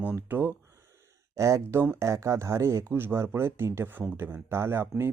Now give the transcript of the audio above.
মন্ত্র একদম একাধারে 21 বার পরে 3টে ফুঁক দেবেন, তাহলে আপনি